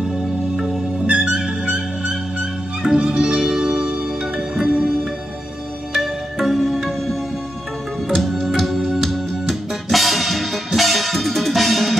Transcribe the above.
(no speech)